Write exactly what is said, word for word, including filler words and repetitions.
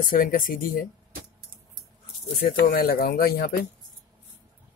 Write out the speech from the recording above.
Seven का CD है, उसे तो मैं लगाऊंगा यहाँ पे।